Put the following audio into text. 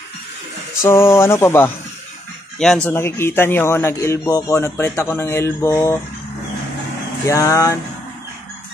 So ano pa ba? Yan, so nakikita niyo, nag-elbow ko, nagpalit ako ng elbow. Yan.